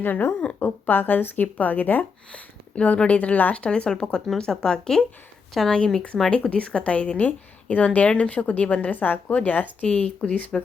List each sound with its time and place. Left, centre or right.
0.0 s speech: left
2.3 s speech: left
3.6 s a woman's voice: centre